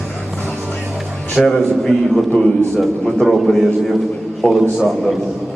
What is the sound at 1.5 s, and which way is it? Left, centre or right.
A man's voice, centre.